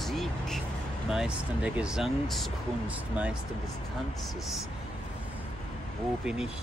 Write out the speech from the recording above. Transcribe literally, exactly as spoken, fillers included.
Musik, Meistern der Gesangskunst, Meistern des Tanzes. Wo bin ich?